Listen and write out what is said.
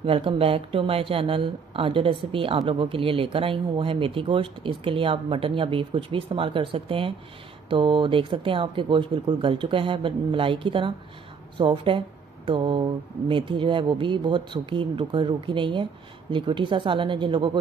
Welcome back to my channel. आज जो recipe आप लोगों के लिए लेकर आई हूँ वो है मेथी गोश्त। इसके लिए आप मटन या बीफ कुछ भी इस्तेमाल कर सकते हैं। तो देख सकते हैं आपके गोश्त बिल्कुल गल चुका है, मलाई की तरह सॉफ्ट है। तो मेथी जो है वो भी बहुत सूखी रूखी नहीं है, लिक्विड सा सालन है। जिन लोगों को